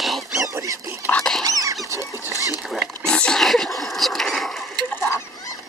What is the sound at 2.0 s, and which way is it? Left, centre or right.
Chicken, left.